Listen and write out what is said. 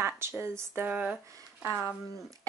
Matches the